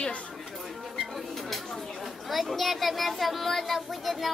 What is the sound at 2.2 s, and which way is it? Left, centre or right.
Speech, centre.